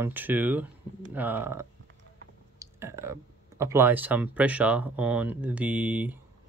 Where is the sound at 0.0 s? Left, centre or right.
Centre.